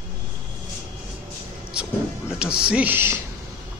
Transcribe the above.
So let us see.